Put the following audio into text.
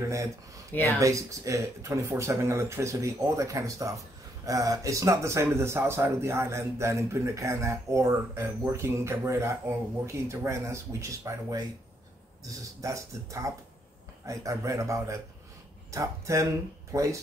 Internet, basics, 24/7 electricity, all that kind of stuff. It's not the same as the south side of the island than in Punta Cana or working in Cabrera or working in Terrenas, which is, by the way, that's the top. I read about it. Top 10 place.